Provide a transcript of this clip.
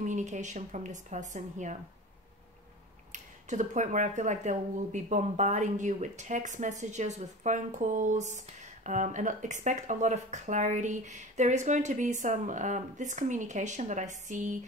Communication from this person here, to the point where I feel like they will be bombarding you with text messages, with phone calls, and expect a lot of clarity. There is going to be some, this communication that I see.